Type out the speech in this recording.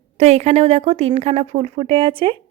তো এখানেও দেখো তিনখানা ফুল ফুটে আছে।